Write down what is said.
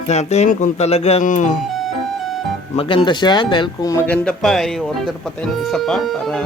Natin kung talagang maganda siya, dahil kung maganda pa ay order pa tayo ng isa pa para.